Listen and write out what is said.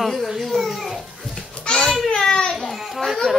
うん、遠いから。